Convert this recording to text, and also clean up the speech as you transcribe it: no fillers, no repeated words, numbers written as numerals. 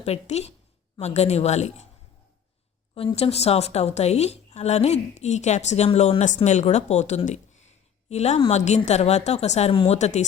పెట్టి మగ్గనివ్వాలి. కొంచెం సాఫ్ట్ అవుతాయి. అలానే ఈ క్యాప్సికంలో ఉన్న స్మెల్ కూడా పోతుంది. ఇలా మగ్గిన తర్వాత ఒకసారి మూత తీసి.